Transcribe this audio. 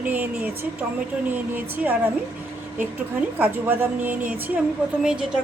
নিয়ে নিয়েছি, টমেটো নিয়ে নিয়েছি, আর আমি একটুখানি কাজু বাদাম নিয়ে নিয়েছি। আমি প্রথমেই যেটা